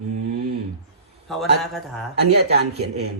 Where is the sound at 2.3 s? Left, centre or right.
Right.